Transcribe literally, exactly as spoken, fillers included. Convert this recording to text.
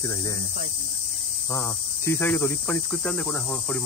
てないね。ああ、小さいけど立派に作ってあんね、これ、彫り物。